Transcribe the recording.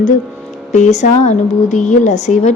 பேசா அனுபூதியில் அசைவற்று.